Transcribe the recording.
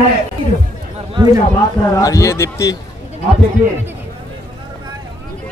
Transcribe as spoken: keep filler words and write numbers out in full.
और ये दीप्ति। आप देखिए।